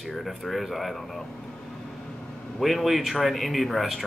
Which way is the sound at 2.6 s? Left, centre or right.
Centre.